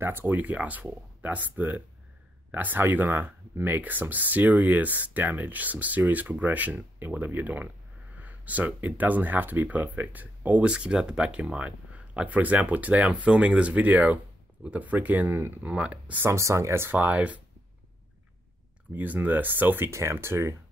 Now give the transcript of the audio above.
That's all you can ask for. That's how you're gonna make some serious damage, some serious progression in whatever you're doing. So it doesn't have to be perfect. Always keep that at the back of your mind. Like, for example, today I'm filming this video with a freaking my Samsung S5. I'm using the selfie cam too.